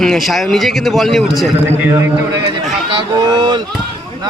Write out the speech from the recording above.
সায়ন নিজে কিন্তু বল নিয়ে উঠছে। গোল।